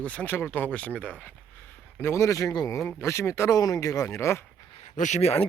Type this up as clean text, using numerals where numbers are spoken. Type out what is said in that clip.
산책을 또 하고 있습니다. 근데 오늘의 주인공은 열심히 따라오는 개가 아니라 열심히 안